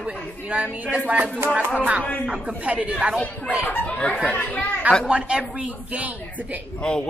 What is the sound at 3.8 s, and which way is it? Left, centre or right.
Speech, left.